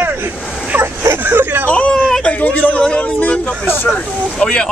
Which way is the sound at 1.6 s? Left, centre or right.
Left.